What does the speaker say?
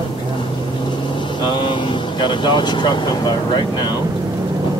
Got a Dodge truck come by right now.